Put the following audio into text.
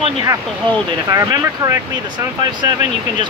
One, you have to hold it. If I remember correctly, the 757, you can just